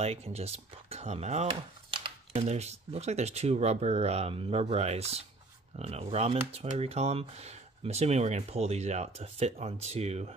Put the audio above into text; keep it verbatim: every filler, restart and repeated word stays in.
Light can just come out. And there's, looks like there's two rubber, um, rubberized, I don't know, grommets, whatever you call them. I'm assuming we're gonna pull these out to fit onto.